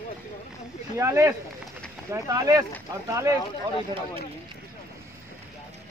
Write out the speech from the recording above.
46, 47, 48 और इधर।